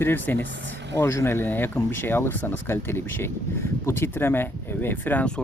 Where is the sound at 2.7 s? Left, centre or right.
Left.